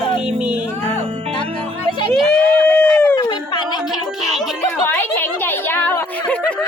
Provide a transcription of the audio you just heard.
มี ไม่ใช่แข็งไม่ใช่มันต้องไปปั่นให้แข็งแข็งขอให้แข็งใหญ่ยาวอะ